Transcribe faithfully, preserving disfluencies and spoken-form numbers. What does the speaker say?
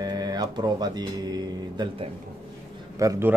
A prova di, del tempo, per durare.